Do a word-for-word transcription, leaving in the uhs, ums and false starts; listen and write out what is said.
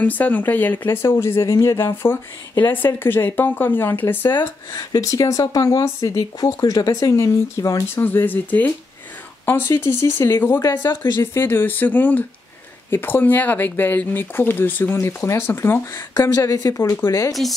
Comme ça, donc là il y a le classeur où je les avais mis la dernière fois et là celle que j'avais pas encore mis dans le classeur. Le petit classeur pingouin, c'est des cours que je dois passer à une amie qui va en licence de S V T. Ensuite ici c'est les gros classeurs que j'ai fait de seconde et première avec ben, mes cours de seconde et première simplement, comme j'avais fait pour le collège. Ici